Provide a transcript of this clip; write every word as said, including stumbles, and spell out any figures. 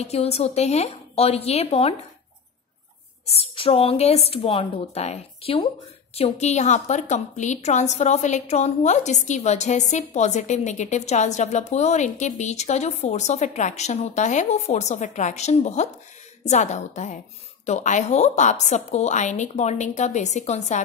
Molecules होते हैं और ये bond strongest bond होता है। क्यों? क्योंकि यहाँ पर complete transfer of electron हुआ, जिसकी वजह से positive negative charge develop हुए और इनके बीच का जो force of attraction होता है वो force of attraction बहुत ज्यादा होता है। तो I hope आप सबको आयनिक बॉन्डिंग का बेसिक कॉन्सेप्ट।